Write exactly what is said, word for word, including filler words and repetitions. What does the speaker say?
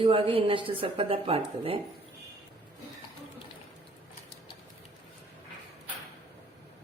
ಇವಾಗ ಇನ್ನಷ್ಟು ಸ್ವಲ್ಪ ದಪ್ಪ ಆಗ್ತದೆ.